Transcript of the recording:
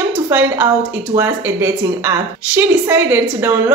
To find out it was a dating app. She decided to download.